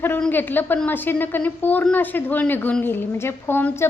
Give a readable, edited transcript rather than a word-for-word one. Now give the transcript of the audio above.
ठरवून घेतलं, पण मशीननं कनी पूर्ण अशी धूळ निघून गेली, म्हणजे फोमचं.